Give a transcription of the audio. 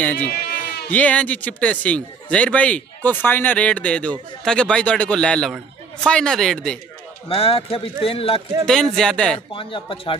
हैं जी, ये हैं जी चिपटे सींग। ज़हीर भाई, कोई फाइनल रेट दे दो ताकि भाई ਤੁਹਾਡੇ ਕੋਲ ਲੈ ਲਵਣ। फाइनल रेट दे। ਮੈਂ ਆਖਿਆ ਵੀ 3 ਲੱਖ। 3 ਜ਼ਿਆਦਾ ਹੈ। 5 ਆਪਾਂ ਛੱਡ।